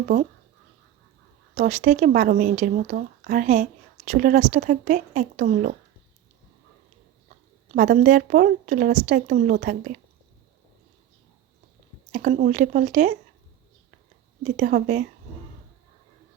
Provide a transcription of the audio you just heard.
10 থেকে 12 মিনিটের মতো। আর হ্যাঁ, চুলার আঁচটা থাকবে একদম লো। বাদাম দেওয়ার পর চুলার আঁচটা একদম লো থাকবে। এখন উল্টে পাল্টে দিতে হবে।